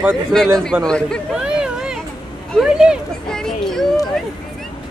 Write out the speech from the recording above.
दूसरा लेंस बनवा रही। Very cute.